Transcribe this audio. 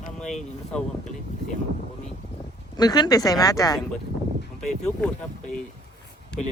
มาเมื่อยมาเศร้าผมก็เลยเสียงบ่มี มื้อขึ้นไปใส่มาจ้ะ เสียงเบิดผมไปฟิวกูดครับไป